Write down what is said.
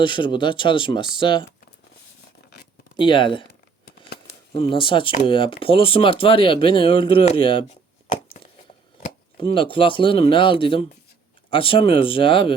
Çalışır bu da. Çalışmazsa iade. Bu nasıl açılıyor ya? Polo Smart var ya, beni öldürüyor ya. Bunu da kulaklığını ne aldıydım? Açamıyoruz ya abi.